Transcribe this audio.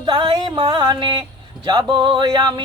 দাই মানে যাব আমি।